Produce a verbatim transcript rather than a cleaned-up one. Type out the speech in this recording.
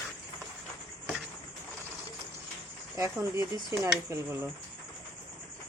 এখন দিয়ে দিচ্ছি নারিকেলগুলো।